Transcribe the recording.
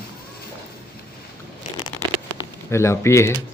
એટલે પીએ.